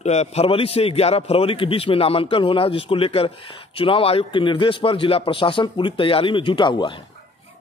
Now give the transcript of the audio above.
फरवरी से 11 फरवरी के बीच में नामांकन होना है, जिसको लेकर चुनाव आयोग के निर्देश पर जिला प्रशासन पूरी तैयारी में जुटा हुआ है।